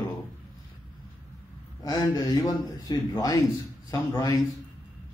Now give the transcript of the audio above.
And even see drawings, some drawings.